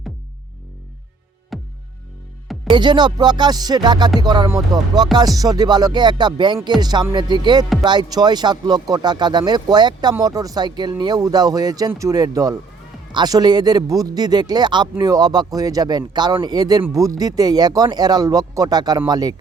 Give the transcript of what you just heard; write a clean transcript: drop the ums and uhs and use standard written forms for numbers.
এজন্য প্রকাশ্যে ডাকাতি করার মতো। প্রকাশ্য দিবালোকে একটা ব্যাংকের সামনে থেকে প্রায় 6-7 লক্ষ টাকা দামের কয়েকটা মোটর সাইকেল নিয়ে উধাও হয়েছেন চোরের দল। আসলে এদের বুদ্ধি দেখলে আপনিও অবাক হয়ে যাবেন, কারণ এদের বুদ্ধিতেই এখন এরা লক্ষ টাকার মালিক।